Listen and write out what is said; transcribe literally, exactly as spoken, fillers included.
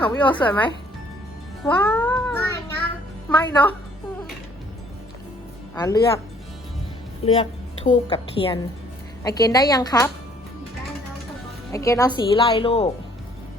ของพี่โอสวยไหม ว้าว ไม่นะ ไม่เนาะ อ่ะเลือก เลือกธูปกับเทียนไอเกนได้ยังครับ ไอเกนเอาสีอะไรลูก